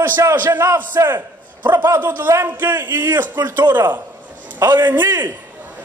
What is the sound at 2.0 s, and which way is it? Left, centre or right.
A man's voice, right.